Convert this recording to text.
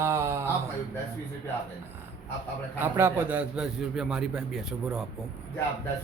આપ 10-20 રૂપિયા આપે. આપણે આપો 10-10 રૂપિયા, મારી પાસે બેસો બરો આપો. જા 10.